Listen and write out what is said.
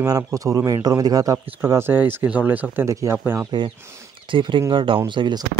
मैंने आपको शुरू में इंट्रो में दिखाया था, आप किस प्रकार से स्क्रीनशॉट ले सकते हैं। देखिए आपको यहाँ पे 3 फिंगर डाउन से भी ले सकते।